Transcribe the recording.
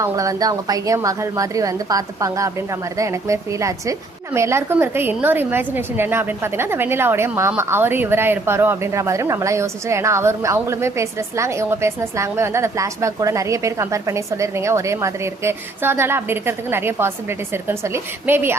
அவங்கள வந்து அவங்க பையன் மகள் மாதிரி வந்து பார்த்துப்பாங்க அப்படின்ற மாதிரி தான் எனக்குமே ஃபீல் ஆச்சு. நம்ம எல்லாருக்கும் இருக்க இன்னொரு இமேஜினேஷன் என்ன அப்படின்னு பார்த்தீங்கன்னா, அந்த வெண்ணிலாவுடைய மாமா அவரு இவராக இருப்பாரோ அப்படின்ற மாதிரியும் நம்மளாம் யோசிச்சோம். ஏன்னா அவங்களுமே பேசுகிற ஸ்லாங், இவங்க பேசுகிற ஸ்லாங்குமே வந்து அந்த ஃப்ளாஷ்பேக் கூட நிறைய பேர் கம்பேர் பண்ணி சொல்லியிருந்தீங்க, ஒரே மாதிரி இருக்கு. ஸோ அதனால அப்படி இருக்கிறதுக்கு நிறைய பாசிபிலிட்டிஸ் இருக்குன்னு சொல்லி மேபி.